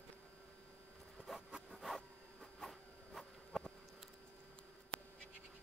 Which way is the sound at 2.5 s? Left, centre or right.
Centre.